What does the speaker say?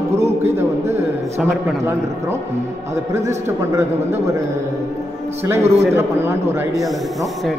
குருவுக்கு இதை வந்து சமர்ப்பணம்லான்னு இருக்கிறோம். அதை பிரதிஷ்டை பண்ணுறது வந்து ஒரு சிலை உருவத்தில் பண்ணலான்னு ஒரு ஐடியாவில் இருக்கிறோம்.